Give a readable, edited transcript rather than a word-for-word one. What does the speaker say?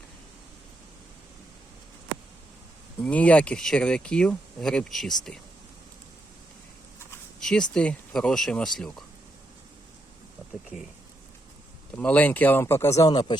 Ніяких черв'яків, гриб чистий. Чистий, хороший маслюк. Отакий. То маленький я вам показав на початку.